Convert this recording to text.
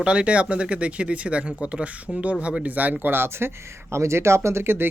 টোটালিটাই আপনাদেরকে দেখিয়ে দিচ্ছি। দেখেন কতটা সুন্দরভাবে ডিজাইন করা আছে। আমি যেটা আপনাদেরকে।